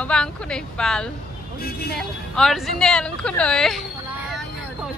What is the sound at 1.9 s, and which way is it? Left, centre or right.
Speech, centre.